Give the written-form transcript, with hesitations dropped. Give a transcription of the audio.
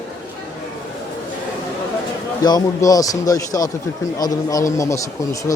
Yağmur duasında işte Atatürk'ün adının alınmaması konusuna.